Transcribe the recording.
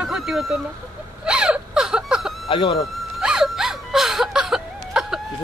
ক্ষতি হতো না। আগে বাড়ো।